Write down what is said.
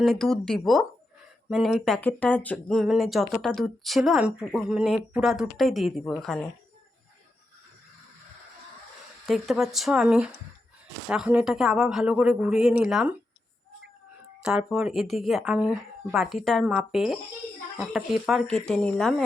মানে দুধ দিব, মানে ওই প্যাকেটটা মানে যতটা দুধ ছিল আমি মানে পুরা দুধটাই দিয়ে দিব এখানে। দেখতে পাচ্ছ আমি এখন এটাকে আবার ভালো করে ঘুরিয়ে নিলাম। তারপর এদিকে আমি বাটিটার মাপে একটা পেপার কেটে নিলাম।